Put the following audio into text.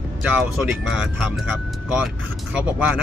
เจ้าโซนิกมาทำนะครับ ก็เขาบอกว่า